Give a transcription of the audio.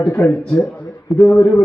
കഴിച്ച് ഇത് ഒരു.